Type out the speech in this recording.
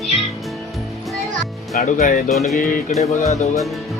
काढू काय दोन्ही इकडे बघा दोघांनी.